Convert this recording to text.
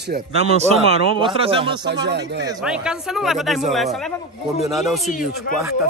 Da Mansão Maromba. Vou trazer a Mansão Maromba em peso. Lá em casa você não leva 10 mulheres, você leva. Combinado é o seguinte, quarta.